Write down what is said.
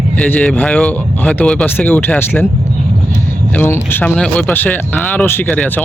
এই যে ভাইও হয়তো ওই পাশ থেকে উঠে আসলেন, এবং সামনে ওই পাশে আরও শিকারি আছে।